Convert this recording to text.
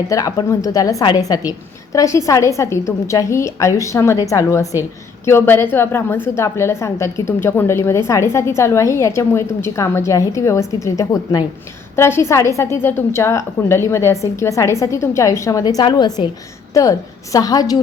तर आपण म्हणतो त्याला साडेसाती. तर अशी साडेसाती तुमच्याही आयुष्यामध्ये चालू असेल किंवा बऱ्याच वेळा ब्राह्मणसुद्धा आपल्याला सांगतात की तुमच्या कुंडलीमध्ये साडेसाती चालू आहे, याच्यामुळे तुमची कामं जी आहे ती व्यवस्थितरित्या होत नाही. तर अशी साडेसाती जर तुमच्या कुंडलीमध्ये असेल किंवा साडेसाती तुमच्या आयुष्यामध्ये चालू असेल तर 6 जून.